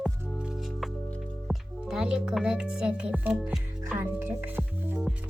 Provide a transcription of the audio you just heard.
Далі колекція K-pop Huntrix.